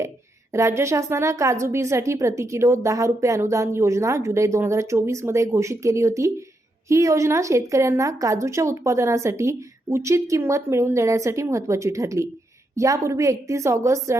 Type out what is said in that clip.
राज्य शासनानं काजू बीसाठी प्रति किलो 10 रुपये अनुदान योजना जुलै 2024मध्ये घोषित केली होती. ही योजना शेतकऱ्यांना काजूच्या उत्पादनासाठी उचित किंमत मिळवून देण्यासाठी महत्त्वाची ठरली. यापूर्वी 31 ऑगस्ट.